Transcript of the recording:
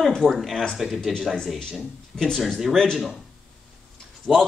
Important aspect of digitization concerns the original. While